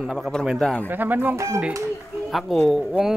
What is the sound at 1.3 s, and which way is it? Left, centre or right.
Speech, right.